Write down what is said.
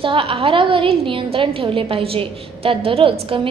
आहारावरील नियंत्रण ठेवले पाहिजे. त्यात दररोज कमीत.